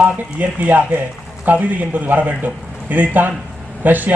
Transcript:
இயற்கையாக கவிதை என்பது வர வேண்டும். இதைத்தான் ரஷ்யா.